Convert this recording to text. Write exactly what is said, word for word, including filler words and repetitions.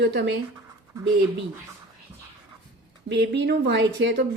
તમે baby, બેબીનું Y છે તો.